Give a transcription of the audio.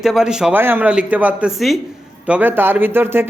পারি, সবাই আমরা লিখতে পারতেছি। তবে তার ভিতর থেকে।